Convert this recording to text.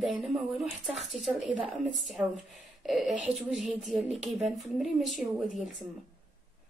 هنا ما والو، حتى أختي حتى الإضاءة ما تتعاونش، حيت وجهي ديال اللي كيبان في المري ماشي هو ديال تما.